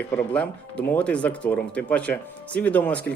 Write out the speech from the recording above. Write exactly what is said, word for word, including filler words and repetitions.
Проблем домовитись з актором. Тим паче, всім відомо, наскільки.